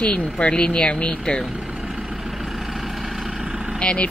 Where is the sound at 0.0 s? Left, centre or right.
Left.